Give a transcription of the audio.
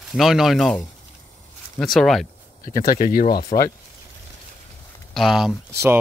No, no, no. That's all right. You can take a year off, right? So.